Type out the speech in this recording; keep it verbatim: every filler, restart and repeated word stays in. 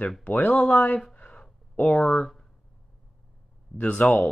Boil alive or dissolve.